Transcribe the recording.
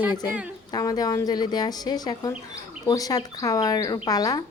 নিয়ে যাই। তো আমাদের অঞ্জলি দেওয়া শেষ, এখন প্রসাদ খাওয়ার পালা।